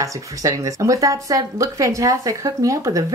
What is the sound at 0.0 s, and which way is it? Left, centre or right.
Speech, right.